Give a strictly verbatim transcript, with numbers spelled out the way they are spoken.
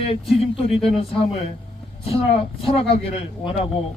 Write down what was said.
디딤돌이 되는 삶을 살아, 살아가기를 원하고.